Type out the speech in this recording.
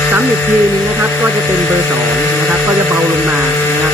ซ้ำอีกทีนึงนะครับ ก็จะเป็นเบอร์2นะครับ ก็จะเบาลงมานะครับ